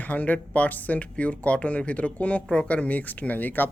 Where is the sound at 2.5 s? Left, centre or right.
Centre.